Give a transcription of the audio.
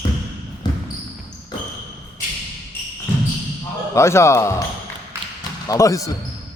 나이샤. 나이스.